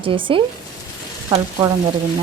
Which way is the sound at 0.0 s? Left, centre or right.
Right.